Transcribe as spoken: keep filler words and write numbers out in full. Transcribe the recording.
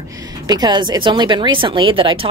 Because it's only been recently that I talked.